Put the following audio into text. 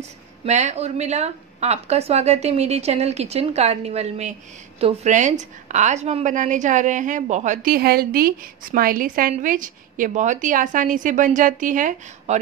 मैं उर्मिला, आपका स्वागत है मेरे channel kitchen carnival में। तो फ्रेंड्स, आज हम बनाने जा रहे हैं बहुत ही healthy smiley sandwich. ये बहुत ही आसानी से बन जाती है और।